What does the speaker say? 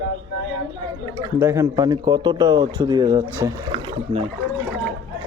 দেখেন পানি কতটা উঁচু দিয়ে যাচ্ছে, নাই।